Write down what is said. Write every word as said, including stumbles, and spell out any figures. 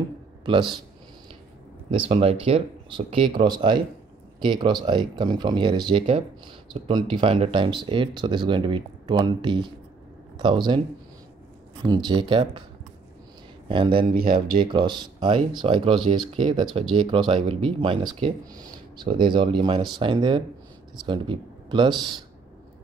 Plus this one right here. So k cross I, k cross I coming from here is j cap. So twenty-five hundred times eight, so this is going to be twenty thousand j cap. And then we have j cross I, so I cross j is k, that's why j cross I will be minus k. So there's already a minus sign there, it's going to be plus.